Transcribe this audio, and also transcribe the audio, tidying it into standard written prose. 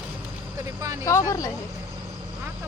तरी पाणी का भरलं हे? आता.